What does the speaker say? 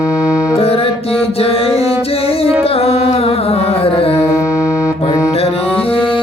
करती जय जयकार पंढरी.